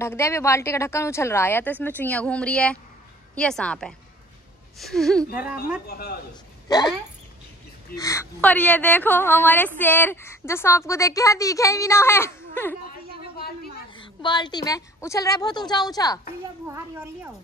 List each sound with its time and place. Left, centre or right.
0.0 s a woman's voice: centre
5.9 s a man's voice: left
6.7 s a woman's voice: centre
7.9 s a woman's voice: centre
12.8 s a sound: left
13.9 s a woman's voice: centre
16.6 s speech: centre